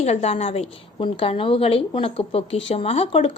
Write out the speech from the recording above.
தான் அவை. உன் கனவுகளை உனக்கு பொக்கிஷமாக கொடுக்க.